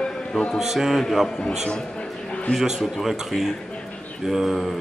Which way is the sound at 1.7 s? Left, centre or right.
Left.